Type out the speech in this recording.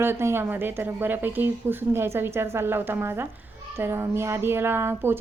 नाही यामध्ये. तर बऱ्यापैकी पुसून घ्यायचा विचार चालला होता माझा. तर मी आधी याला पोचा.